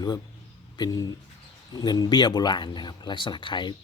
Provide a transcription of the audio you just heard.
ว่า เป็น เงินเบี้ยโบราณนะครับ ลักษณะคล้าย